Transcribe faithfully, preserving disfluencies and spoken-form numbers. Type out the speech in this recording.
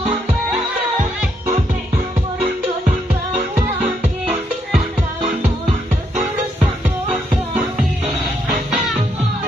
Omah, omeh sumur nggo nimbang wage, pantang mundur terus nyambut gawe.